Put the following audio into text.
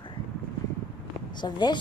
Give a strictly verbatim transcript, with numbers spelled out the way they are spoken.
So this.